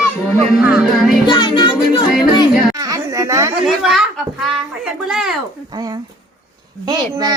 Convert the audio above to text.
ຍາຍນາງກໍຢູ່ ອັນນັ້ນ ອັນນີ້ວະ ເຮັດໄປແລ້ວ. ເອົາຫຍັງ ເຮັດໄວ້